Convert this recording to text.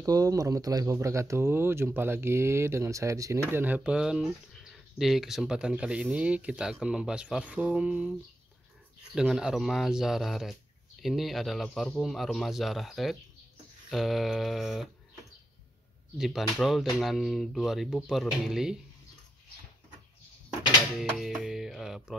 Assalamualaikum warahmatullahi wabarakatuh. Jumpa lagi dengan saya di sini, Dan Happen. Di kesempatan kali ini kita akan membahas parfum dengan aroma Zara Red. Ini adalah parfum aroma Zara Red, dibanderol dengan 2000 per mili dari.